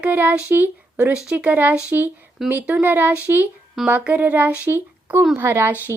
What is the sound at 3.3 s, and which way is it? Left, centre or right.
Speech, right.